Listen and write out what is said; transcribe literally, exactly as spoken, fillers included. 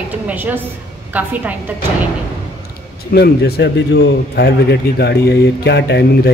Measures काफ़ी time तक चलेंगे। जी मैम, जैसे अभी जो फायर ब्रिगेड की गाड़ी है, ये क्या टाइमिंग?